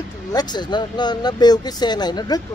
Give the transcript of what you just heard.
Lexus nó build cái xe này nó rất.